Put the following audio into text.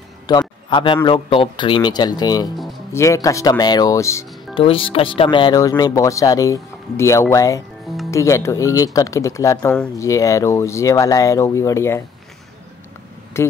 तो अब हम लोग टॉप 3 में चलते हैं। ये कस्टम एरोज, तो इस कस्टम एरोज में बहुत सारे दिया हुआ है, ठीक है। तो एक एक करके दिखलाता हूँ। ये एरोज, ये वाला एरो भी बढ़िया है, ठीक।